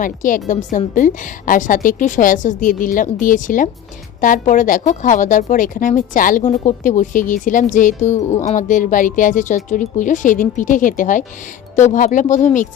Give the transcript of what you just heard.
আর কি, একদম সিম্পল। আর সাথে একটু সয়া সস দিয়েছিলাম। তারপরে দেখো খাওয়া দাওয়ার পর এখানে আমি চাল গুঁড়ো করতে বসে গিয়েছিলাম, যেহেতু আমাদের বাড়িতে আছে চচ্চড়ি পুজো, সেই দিন পিঠে খেতে হয়। তো ভাবলাম প্রথমে।